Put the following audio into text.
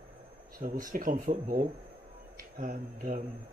So we'll stick on football and